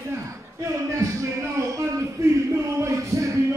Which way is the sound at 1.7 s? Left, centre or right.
Right.